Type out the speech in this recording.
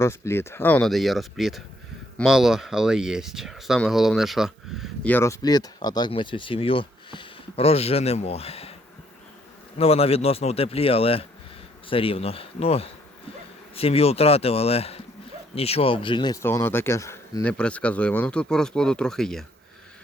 Розплід. А воно де є розплід. Мало, але є. Саме головне, що є розплід, а так ми цю сім'ю розженемо. Ну, вона відносно в теплі, але все рівно. Ну, сім'ю втратив, але нічого, бджільництво воно таке непредсказуєме. Ну, тут по розплоду трохи є.